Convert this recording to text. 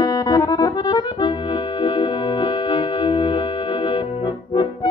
(no speech)